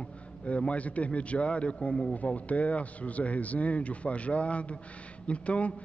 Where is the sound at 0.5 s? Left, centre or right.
Left.